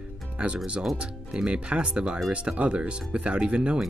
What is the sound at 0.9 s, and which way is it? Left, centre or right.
Speech, centre.